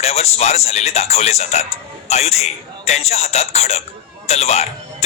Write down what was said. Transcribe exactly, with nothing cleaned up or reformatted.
घोड्यावर स्वार झालेले दाखवले जातात. आयुधे: त्यांच्या हातात खडग, तलवार.